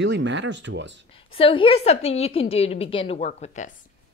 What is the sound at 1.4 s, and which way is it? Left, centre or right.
A woman's voice, centre.